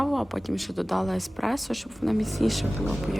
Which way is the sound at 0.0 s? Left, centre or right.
Centre.